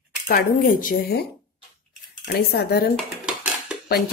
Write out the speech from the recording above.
काढून घ्यायची आहे आणि साधारण